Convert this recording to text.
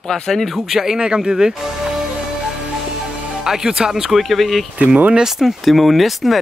Brænder ind i et hus, jeg aner ikke, om det er det. IQ tager den sgu ikke, jeg ved ikke. Det må næsten være.